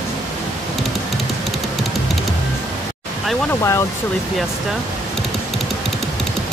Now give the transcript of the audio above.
I want a wild chili fiesta.